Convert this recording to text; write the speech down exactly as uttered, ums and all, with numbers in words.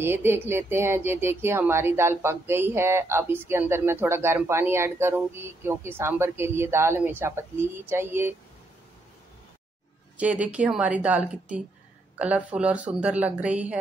ये देख लेते हैं। ये देखिए हमारी दाल पक गई है। अब इसके अंदर मैं थोड़ा गर्म पानी ऐड करूंगी, क्योंकि सांभर के लिए दाल हमेशा पतली ही चाहिए। ये देखिए हमारी दाल कितनी कलरफुल और सुंदर लग रही है।